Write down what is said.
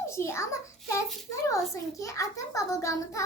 Amma təəssüflər olsun ki, atam bubblegum'ı.